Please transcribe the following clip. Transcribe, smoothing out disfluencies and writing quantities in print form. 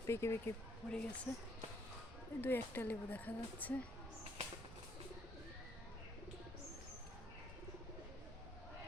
পেকে পেকে পড়ে গেছে, দুই একটা লেবু দেখা যাচ্ছে।